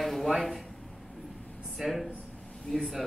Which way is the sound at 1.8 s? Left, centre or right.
Centre.